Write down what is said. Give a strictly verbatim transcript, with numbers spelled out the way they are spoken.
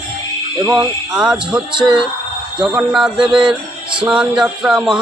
এবং আজ হচ্ছে জগন্নাথ দেবের স্নান যাত্রা মহা।